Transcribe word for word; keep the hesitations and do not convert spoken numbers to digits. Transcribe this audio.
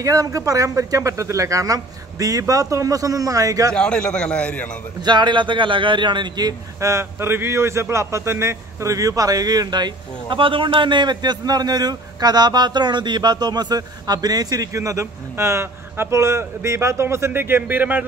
ഇങ്ങനെ നമുക്ക് പറയാൻ പറ്റാൻ പറ്റത്തില്ല. കാരണം ദീപ തോമസ് എന്ന നായിക ജാടയില്ലാത്ത കലാകാരിയാണ്. അത് ജാടയില്ലാത്ത കലാകാരിയാണ്. എനിക്ക് റിവ്യൂ ചോദിച്ചപ്പോൾ അപ്പൊ തന്നെ റിവ്യൂ പറയുകയുണ്ടായി. അപ്പൊ അതുകൊണ്ട് തന്നെ വ്യത്യസ്തം നിറഞ്ഞൊരു കഥാപാത്രമാണ് ദീപ തോമസ് അഭിനയിച്ചിരിക്കുന്നതും. അപ്പോൾ ദീപ തോമസിന്റെ ഗംഭീരമായിട്ടുള്ള